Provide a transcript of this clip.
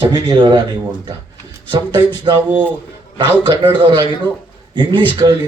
ಜಮೀನಿರೋರ ನೀವು ಅಂತ. ಸಮ್ಟೈಮ್ಸ್ ನಾವು ಕನ್ನಡದವರಾಗಿನೂ ಇಂಗ್ಲೀಷ್ಗಳಲ್ಲಿ.